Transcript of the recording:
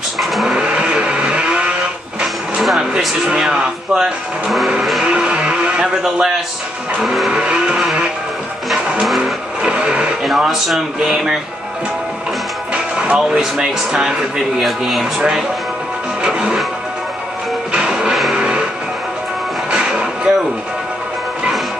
Which kind of pisses me off, but nevertheless, an awesome gamer always makes time for video games, right? Go!